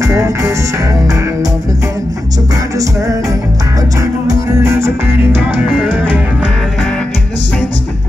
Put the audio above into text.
Forth the smell of the love within, subconscious learning, a deeper rooted is a beating on hurting, hurting innocence.